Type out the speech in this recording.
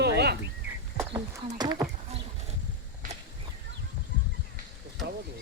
खाना.